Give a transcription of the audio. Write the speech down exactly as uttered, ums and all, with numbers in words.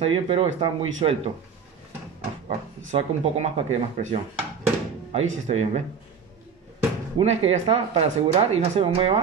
Está bien, pero está muy suelto. Saco un poco más para que dé más presión. Ahí sí está bien, ¿ves? Una vez que ya está, para asegurar y no se me mueva.